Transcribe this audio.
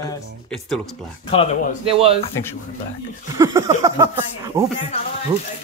It still looks black. Color there was. There was. I think she wore it black. Oops. Oops.